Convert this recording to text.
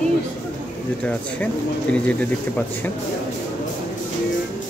যেটা আছে, তিনি যেটা দেখতে পাচ্ছেন।